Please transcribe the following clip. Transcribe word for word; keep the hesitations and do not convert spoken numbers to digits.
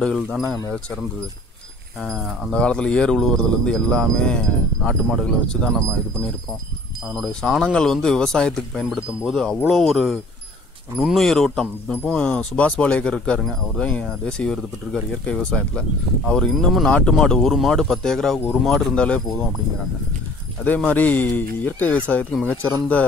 மாடுகள் தானே மிகச்சிறந்தது. அந்த காலத்தில் ஏர் உழுவுறதுலேருந்து எல்லாமே நாட்டு மாடுகளை வச்சு தான் நம்ம இது பண்ணியிருப்போம். அதனுடைய சாணங்கள் வந்து விவசாயத்துக்கு பயன்படுத்தும் போது அவ்வளோ ஒரு நுண்ணுயிர் ஓட்டம். இப்போ சுபாஷ் பாலேக்கர் இருக்காருங்க, அவர் தான் தேசிய விருது பெற்றிருக்கார் இயற்கை விவசாயத்தில். அவர் இன்னமும் நாட்டு மாடு ஒரு மாடு பத்து ஏக்கராவுக்கு ஒரு மாடு இருந்தாலே போதும் அப்படிங்கிறாங்க. அதே மாதிரி இயற்கை விவசாயத்துக்கு மிகச்சிறந்த.